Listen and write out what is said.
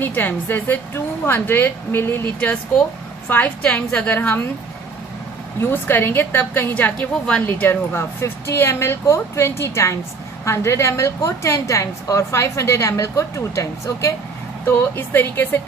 Times, जैसे 200 millilitres को 5 times अगर हम यूज करेंगे तब कहीं जाके वो 1 लीटर होगा। 50 ml को 20 टाइम्स, 100 ml को 10 टाइम्स और 500 ml को 2 टाइम्स। ओके, तो इस तरीके से।